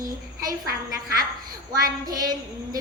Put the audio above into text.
ให้ฟังนะครับ วันเพ็ญ